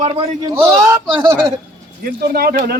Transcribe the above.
परभणी जिंतूर, जिंतूर नाव ठेवलेलं.